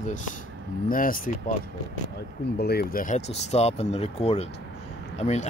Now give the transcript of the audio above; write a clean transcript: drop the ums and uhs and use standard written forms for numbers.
This nasty pothole. I couldn't believe it. I had to stop and record it. I mean,